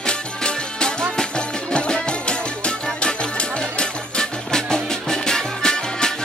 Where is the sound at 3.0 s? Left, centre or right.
Left.